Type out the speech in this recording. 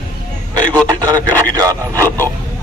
এই গতিধারাকে ফিরে আনার জন্য।